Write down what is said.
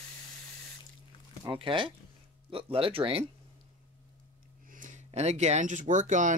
Okay, let it drain. And again, just work on